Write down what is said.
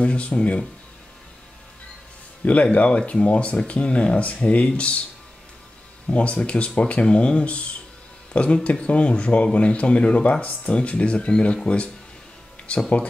Já sumiu. E o legal é que mostra aqui, né, as raids, mostra aqui os Pokémons. Faz muito tempo que eu não jogo, né? Então melhorou bastante desde a primeira coisa. Essa.